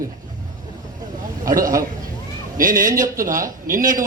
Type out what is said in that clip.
నేనేం చెప్తున్నా, నిన్నటి.